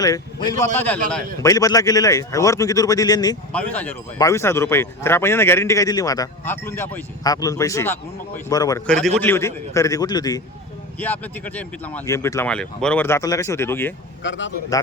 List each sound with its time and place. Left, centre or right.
0.0 s speech: centre
8.9 s a man's voice: centre
14.3 s a man's voice: left